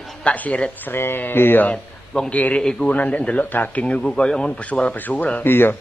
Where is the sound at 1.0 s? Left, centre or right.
Left.